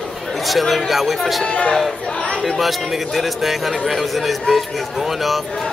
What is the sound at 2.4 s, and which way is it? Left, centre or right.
Speech, centre.